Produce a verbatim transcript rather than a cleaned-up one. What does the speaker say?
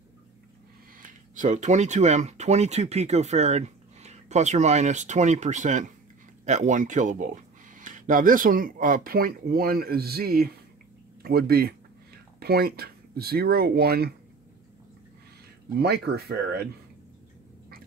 So twenty-two M, twenty-two picofarad, plus or minus twenty percent at one kilovolt. Now this one, uh, zero point one Z would be zero point zero one microfarad.